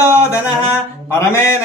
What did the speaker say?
పరమే.